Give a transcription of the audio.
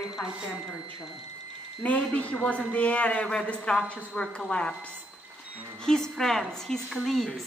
High temperature. Maybe he was in the area where the structures were collapsed. His friends, his colleagues.